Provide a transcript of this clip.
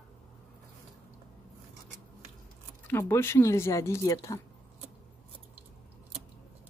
А больше нельзя, диета.